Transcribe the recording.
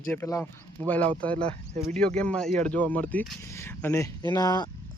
જે પહેલાં મોબાઈલ આવતા એટલે એ વિડીયો ગેમમાં ઈયળ જોવા મળતી અને એના.